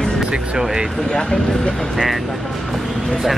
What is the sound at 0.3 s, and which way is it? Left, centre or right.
Speech, centre.